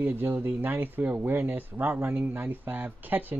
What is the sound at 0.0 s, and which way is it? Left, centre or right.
Speech, right.